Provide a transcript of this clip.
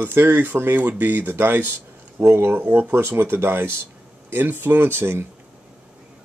The theory for me would be the dice roller or person with the dice influencing.